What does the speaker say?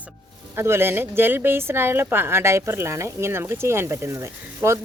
അതുപോലെ തന്നെ ജെൽ ബേസ്ഡായുള്ള ഡയപ്പറിലാണ് ഇങ്ങനെ നമുക്ക് ചെയ്യാൻ പറ്റുന്നത്. ക്ലോത്ത്.